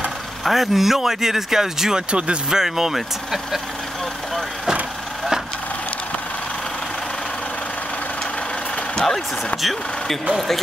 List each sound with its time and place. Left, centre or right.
0.5 s speech: centre
2.0 s speech: right
2.5 s speech: centre